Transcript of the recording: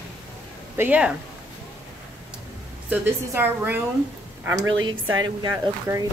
But yeah. So this is our room. I'm really excited we got upgraded.